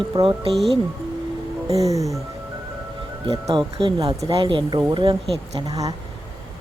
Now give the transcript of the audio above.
โปรตีน เออ เดี๋ยวโตขึ้นเราจะได้เรียนรู้เรื่องเห็ดกันนะคะ